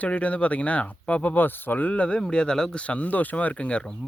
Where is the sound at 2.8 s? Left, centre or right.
Left.